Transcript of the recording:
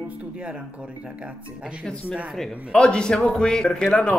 Non studiare ancora i ragazzi, lasciali E che cazzo me ne stare. frega a me? Oggi siamo qui perché la